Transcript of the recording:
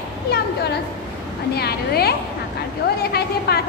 લંબચોરસ. અને આરો એ આકાર કેવો દેખાય છે?